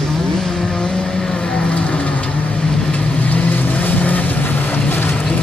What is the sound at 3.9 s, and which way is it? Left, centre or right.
Vehicle, left.